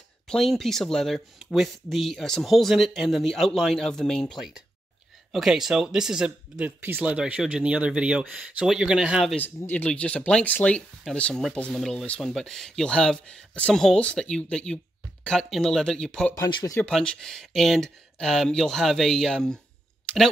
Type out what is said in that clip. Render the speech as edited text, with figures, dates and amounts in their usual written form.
Plain piece of leather with the some holes in it and then the outline of the main plate. Okay, so this is the piece of leather I showed you in the other video. So what you're going to have is it'll be just a blank slate. Now there's some ripples in the middle of this one, but you'll have some holes that you cut in the leather that you punched with your punch, and you'll have an